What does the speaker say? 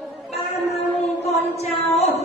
Ba mong con cháu.